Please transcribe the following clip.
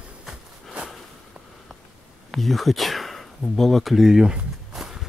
Ехать в Балаклею.